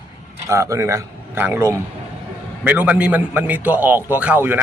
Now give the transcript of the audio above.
แป๊บนึงนะถังลม ไม่รู้มันมีตัวออกตัวเข้าอยู่นะ